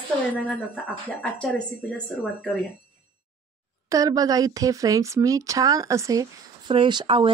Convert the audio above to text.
जास्त वेळ न घालवता आपल्या आजच्या रेसिपीला सुरुवात करूया. तर बघा इथे फ्रेंड्स, मी छान असे फ्रेश आवळे.